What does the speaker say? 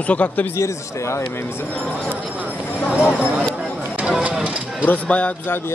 Bu sokakta biz yeriz işte ya yemeğimizi. Burası bayağı güzel bir yer.